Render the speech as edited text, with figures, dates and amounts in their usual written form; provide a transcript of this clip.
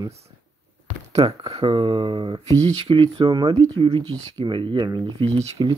Так, физическое лицо ма дейді, юридический ма дейді. Иә, менде физическое.